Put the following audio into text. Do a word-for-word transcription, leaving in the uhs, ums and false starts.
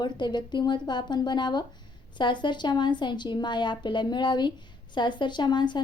आवडतं व्यक्तिमत्व आपण बनावं. सासरच्या माणसांची माया आपल्याला मिळावी. सासरच्या माणसां.